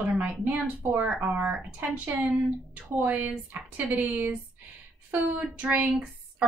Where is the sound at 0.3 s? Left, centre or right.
Right.